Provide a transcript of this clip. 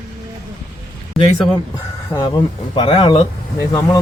Guys, അപ്പം പറയാനുള്ളത് guys, നമ്മൾ.